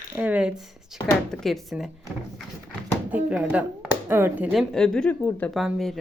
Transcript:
Evet, çıkarttık hepsini. Tekrardan örtelim. Öbürü burada, ben veririm.